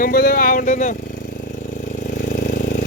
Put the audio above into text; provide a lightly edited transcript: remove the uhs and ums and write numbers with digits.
ആവണ്ടെന്ന്.